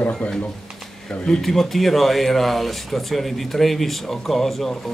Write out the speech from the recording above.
Era quello. L'ultimo tiro era la situazione di Trevis o Coso.